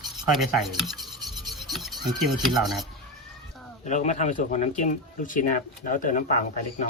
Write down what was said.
ค่อยไปใส่ น้ำจิ้มลูกชิ้นเรานะครับ แล้วเราก็มาทำในส่วนของน้ำจิ้มลูกชิ้นนะครับแล้วเติมน้ำเปล่าลงไปเล็กน้อย